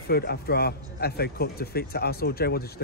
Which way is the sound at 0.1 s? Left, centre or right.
Left.